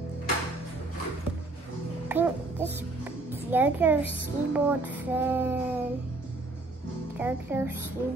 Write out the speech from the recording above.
Pink this JoJo Seaboard fin. JoJo.